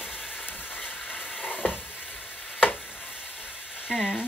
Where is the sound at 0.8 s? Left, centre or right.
Left.